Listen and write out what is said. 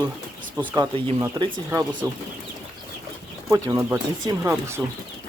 Спускати їм на 30 градусів, потім на 27 градусів.